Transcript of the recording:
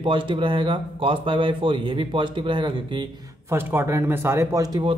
Positive रहेगा, cos pi by 4 ये भी पॉजिटिव रहेगा क्योंकि फर्स्ट क्वाड्रेंट में सारे पॉजिटिव होते।